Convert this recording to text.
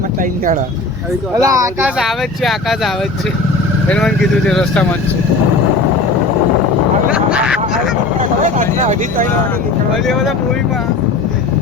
ત્રણ જણા. અલા, આકાશ આવે જ છે, આકાશ આવે જ છે. એને મને કીધું છે, રસ્તામાં જ છે. 2:30 3 વાગે નીકળવા. બધા મૂવીમાં.